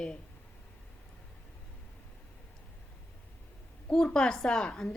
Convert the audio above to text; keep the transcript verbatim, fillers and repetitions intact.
ಕೂರ್ಪಾಸ ಅಂದರೆ.